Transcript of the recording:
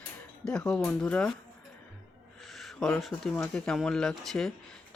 দেখো বন্ধুরা, সরস্বতী মাকে কেমন লাগছে।